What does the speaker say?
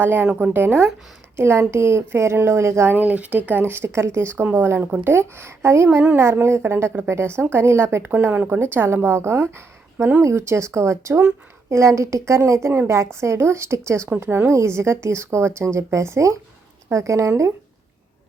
అనుకుంటేనా ఇలాంటి fair and lovely కానీ lipstick కానీ స్టిక్కర్లు తీసుకొని పోవాలనుకుంటే అవి మనం నార్మల్గా ఎక్కడంటే అక్కడ పెట్టేస్తాం. కానీ ఇలా పెట్టుకున్నాం అనుకోండి చాలా బాగా మనం యూజ్ చేసుకోవచ్చు. ఇలాంటి టిక్కర్ని అయితే నేను back side stick చేసుకుంటున్నాను, ఈజీగా తీసుకోవచ్చు అని చెప్పేసి. ఓకేనండి.